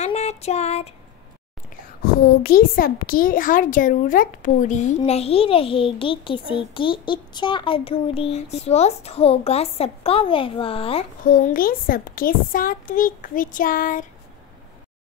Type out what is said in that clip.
अनाचार। होगी सबकी हर जरूरत पूरी, नहीं रहेगी किसी की इच्छा अधूरी। स्वस्थ होगा सबका व्यवहार, होंगे सबके सात्विक विचार।